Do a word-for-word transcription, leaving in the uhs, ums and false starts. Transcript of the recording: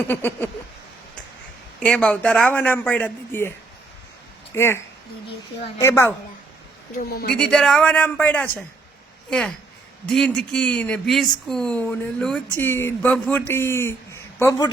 એ બાવ, તારા આવા નામ પડ્યા દીદીએ? હે? દીદી કેવા? એ બાવ. જો મમ્મા. દીદી, તારા આવા નામ પડ્યા છે? હે, ધીંધકી ને ભીસકુ ને લુચી ને ભભૂટી ભભૂટી.